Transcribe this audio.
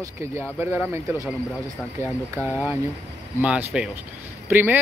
Que ya verdaderamente los alumbrados están quedando cada año más feos. Primero,